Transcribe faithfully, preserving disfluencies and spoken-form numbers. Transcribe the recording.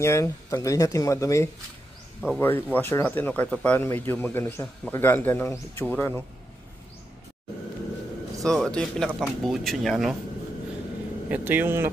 Yan, tanggalin natin mga dumi. Power washer natin, no, kahit pa paano medyo magano siya, makagaan-gaan ng itsura, no. So, ito yung pinakatambucho niya, no. Ito yung